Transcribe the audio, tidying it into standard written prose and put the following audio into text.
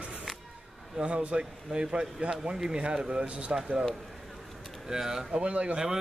You know, I was like, no, you probably you had one game you had it, but I just knocked it out. Yeah. I went like.